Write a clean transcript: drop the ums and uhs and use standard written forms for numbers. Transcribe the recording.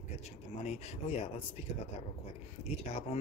Good chunk of money. Oh yeah, let's speak about that real quick. Each album.